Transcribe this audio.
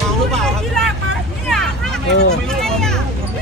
ที่ลากมาเนี่ย เออ